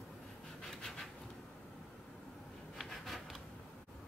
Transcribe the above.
(no speech)